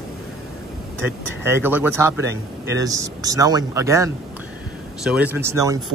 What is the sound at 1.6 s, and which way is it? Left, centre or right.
Speech, centre.